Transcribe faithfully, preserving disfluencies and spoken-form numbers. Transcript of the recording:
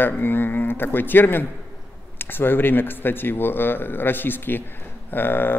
Такой термин. В свое время, кстати, его российские